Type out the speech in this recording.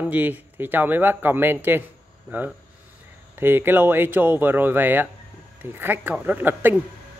Gì thì cho mấy bác comment trên. Đó. Thì cái lô Echo vừa rồi về á thì khách họ rất là tinh.